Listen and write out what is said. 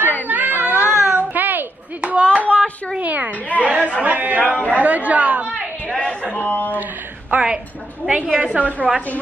Hello. Hey, did you all wash your hands? Yes, ma'am. Good job. Yes, Mom. All right. Thank you guys so much for watching.